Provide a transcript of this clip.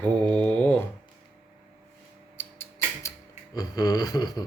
โห อื้อหือ